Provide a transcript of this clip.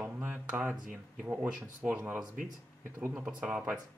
К1. Его очень сложно разбить и трудно поцарапать.